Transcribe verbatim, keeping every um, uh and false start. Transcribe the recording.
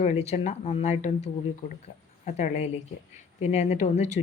വെളിച്ചെണ്ണ നന്നായിട്ടൊന്ന് തൂവി കൊടുക്കുക ആ തിളയിലേക്ക്. പിന്നെ എന്നിട്ട് ഒന്ന്.